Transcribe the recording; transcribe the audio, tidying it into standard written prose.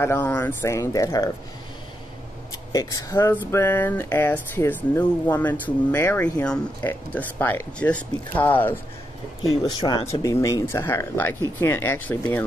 On saying that her ex-husband asked his new woman to marry him despite just because he was trying to be mean to her. Like, he can't actually be in